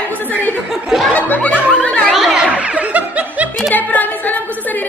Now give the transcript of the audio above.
Ko sa sarili ko. Bakit ba pinamumuna? Hindi, promise. Alam ko sa sarili.